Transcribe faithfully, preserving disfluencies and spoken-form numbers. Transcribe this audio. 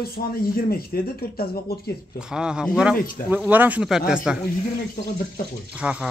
Soni yigirma ikkita edi, to'rttasi boqib o'tib ketibdi. Ha ha, ular ham yigirma ikkita. Ular ham shuni partiyasida. Yigirma ikkita qo'y, bitta qo'y. Ha ha.